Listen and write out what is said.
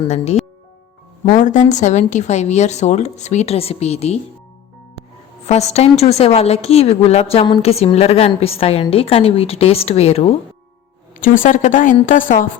ఉందండి. More than 75 years old sweet recipe ఇది. First time చూసే వాళ్ళకి ఇవి గులాబ్ జామున్కి సిమిలర్గా అనిపిస్తాయండి, కానీ వీటి టేస్ట్ వేరు. చూసారు కదా ఎంత సాఫ్ట్.